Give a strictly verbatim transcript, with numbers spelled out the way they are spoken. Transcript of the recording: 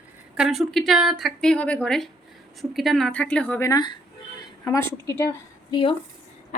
কারণ শুটকিটা থাকতেই হবে ঘরে, শুটকিটা না থাকলে হবে না। আমার শুটকিটা প্রিয়।